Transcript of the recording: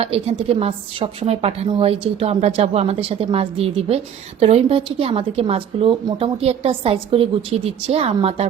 এখান থেকে মাছ সবসময় পাঠানো হয়, যেহেতু আমরা যাব আমাদের সাথে মাছ দিয়ে দিবে। তো রহিম ভাই হচ্ছে কি আমাদেরকে মাছগুলো মোটামুটি একটা সাইজ করে গুছিয়ে দিচ্ছে। আম্মা তার।